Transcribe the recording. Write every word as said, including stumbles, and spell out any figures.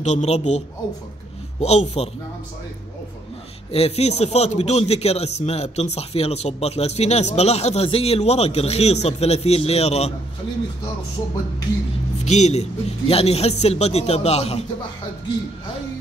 عندهم ربو. واوفر كمان. واوفر. نعم صحيح، واوفر نعم. آه، في صفات بدون ذكر أسماء بتنصح فيها لصوبات الغاز؟ في ناس بلاحظها زي الورق رخيصة ب ثلاثين ليرة. خليهم يختاروا الصوبه الثقيلة. ثقيلة، يعني يحس ال body تبعها. آه ال body تبعها ثقيل هاي.